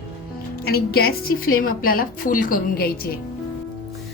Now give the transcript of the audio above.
आणि गॅसची फ्लेम आपल्याला फुल करून घ्यायची आहे.